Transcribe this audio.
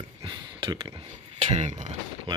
Took and turned my